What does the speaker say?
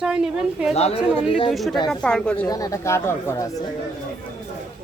নেবেন পেয়ে যাচ্ছেন অনলি 200 টাকা পার গজে। এটা কাট ওয়ার্ক করা আছে।